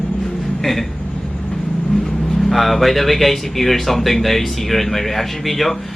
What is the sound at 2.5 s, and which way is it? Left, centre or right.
Speech, centre.